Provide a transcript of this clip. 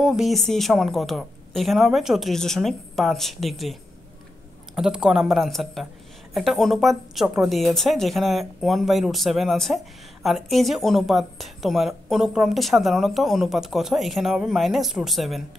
OBC সমান কত? এখানে হবে 34.5 ডিগ্রি, অর্থাৎ ক নাম্বার আনসারটা। একটা অনুপাত চক্র দিয়েছে যেখানে 1/√7 আছে, আর এই যে অনুপাত তোমার অনুক্রমটি সাধারণত অনুপাত কত, এখানে হবে -√7।